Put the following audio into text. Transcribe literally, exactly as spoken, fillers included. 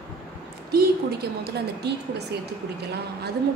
Tea குடிக்கும் போதில் அந்த டீ கூட சேர்த்து குடிக்கலாம். அது மட்டும்.